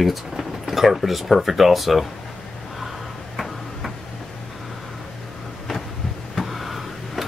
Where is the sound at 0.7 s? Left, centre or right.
Centre.